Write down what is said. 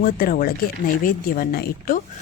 30ರ ಒಳಗೆ ನೈವೇದ್ಯವನ್ನು ಇಟ್ಟು.